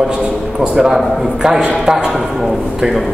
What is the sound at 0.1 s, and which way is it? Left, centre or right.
Speech, right.